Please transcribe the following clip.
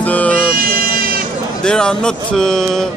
There are not.